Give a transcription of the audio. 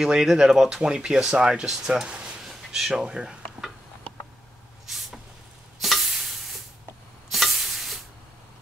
Regulated at about 20 psi, just to show here.